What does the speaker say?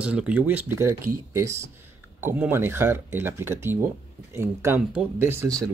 Entonces lo que yo voy a explicar aquí es cómo manejar el aplicativo en campo desde el celular.